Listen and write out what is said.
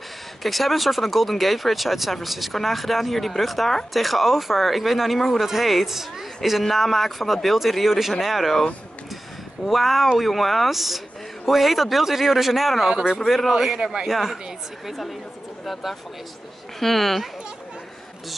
Kijk, ze hebben een soort van een Golden Gate Bridge uit San Francisco nagedaan. Hier die brug daar. Tegenover, ik weet nou niet meer hoe dat heet, is een namaak van dat beeld in Rio de Janeiro. Wauw, jongens. Hoe heet dat beeld in Rio de Janeiro nou ook alweer? Probeer het al eerder, maar ik weet het niet. Ik weet alleen dat het inderdaad daarvan is. Dus.